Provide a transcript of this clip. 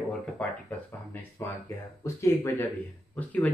और के पार्टिकल्स को हमने इस्तेमाल किया है। उसकी एक वजह भी है। उसकी वजह।